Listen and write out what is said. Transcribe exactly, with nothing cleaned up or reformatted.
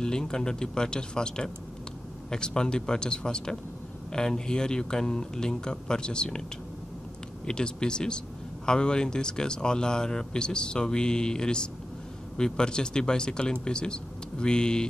Link under the purchase first tab, expand the purchase first tab, and here you can link a purchase unit. It is pieces. However, in this case all are pieces, so we we purchase the bicycle in pieces. We